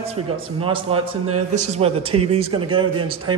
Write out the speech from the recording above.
We've got some nice lights in there. This is where the TV is going to go, the entertainment.